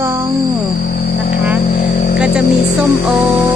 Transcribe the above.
องนะคะ ก็จะมีส้มโอ